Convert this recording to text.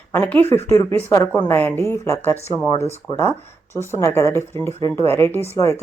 మనకి 50 రూపీస్ వరకు ఉన్నాయండి ఈ ఫ్లక్కర్స్లో మోడల్స్ కూడా. చూస్తున్నారు కదా, డిఫరెంట్ డిఫరెంట్ వెరైటీస్లో అయితే.